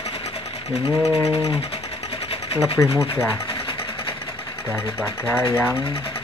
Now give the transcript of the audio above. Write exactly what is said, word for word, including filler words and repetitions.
Ini lebih mudah daripada yang.